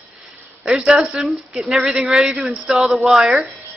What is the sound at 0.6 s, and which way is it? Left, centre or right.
A woman's voice, centre.